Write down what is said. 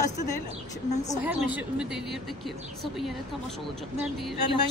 Xəstə deyiləm ki, mən O həmişə ümid eləyirdi ki, sabah yenə tamaşa olacaq. Mən deyir, Yəni mən.